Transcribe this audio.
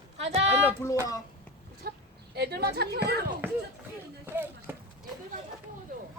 가자. 아니야, 불러와. 애들만 차 태워줘. 애들만 차 태워줘.